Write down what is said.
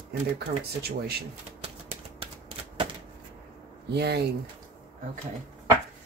In their current situation. Yang. Okay.